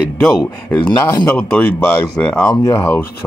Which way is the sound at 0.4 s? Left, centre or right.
Centre.